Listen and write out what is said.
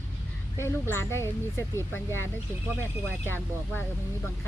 ให้ลูกหลานได้มีสติปัญญานึกถึงพ่อแม่ครูบาอาจารย์บอกว่าเออมันมีบางค